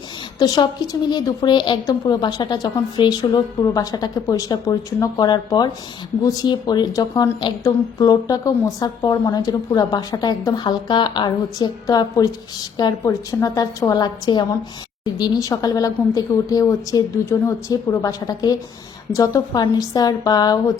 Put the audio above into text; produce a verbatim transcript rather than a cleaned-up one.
তো সব কিছু মিলিয়ে দুপুরে একদম পুরো বাসাটা যখন ফ্রেশ হলো, পুরো বাসাটাকে পরিষ্কার পরিচ্ছন্ন করার পর গুছিয়ে যখন একদম ফ্লোরটাকেও মোছার পর মনে হয় যেন পুরো বাসাটা একদম হালকা আর হচ্ছে একটা পরিষ্কার পরিচ্ছন্নতার ছোঁয়া লাগছে এমন। দিনই সকালবেলা ঘুম থেকে উঠে হচ্ছে দুজন হচ্ছে পুরো বাসাটাকে যত ফার্নিচার বা হচ্ছে।